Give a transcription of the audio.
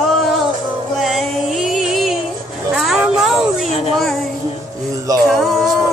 All the way. I'm only one. Love is what.